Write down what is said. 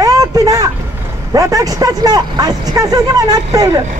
大きな私たちの足かせにもなっている。